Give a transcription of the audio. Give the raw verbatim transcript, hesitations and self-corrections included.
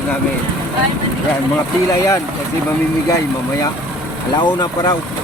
Namin. Yan, mga pila yan kasi mamimigay mamaya. Alauna pa raw.